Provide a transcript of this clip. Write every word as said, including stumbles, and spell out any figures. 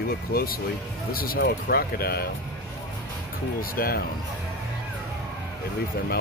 You look closely, this is how a crocodile cools down. They leave their mouth.